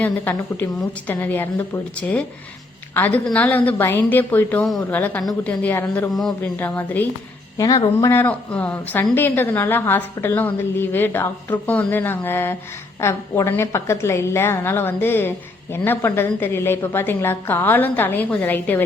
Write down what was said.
வந்து கன்றுக்குட்டி மூச்சு திணறி இறந்து போயிடுச்சு. அதுக்குனால வந்து பயந்தே போயிட்டோம், ஒரு வேளை கன்றுக்குட்டி வந்து இறந்துருமோ அப்படின்ற மாதிரி. ஏன்னா ரொம்ப நேரம் சண்டேன்றதுனால ஹாஸ்பிட்டலும் வந்து லீவு, டாக்டருக்கும் வந்து நாங்கள் உடனே பக்கத்தில் இல்லை. அதனால் வந்து என்ன பண்ணுறதுன்னு தெரியல. இப்போ பார்த்தீங்களா, காலும் தலையும் கொஞ்சம் லைட்டாக.